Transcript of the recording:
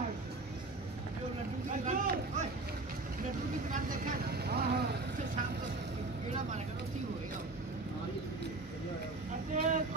जो लड्डू की दुकान, लड्डू की दुकान देखा है ना? हाँ। उससे शाम को गेड़ा मारा करो, उसी होएगा।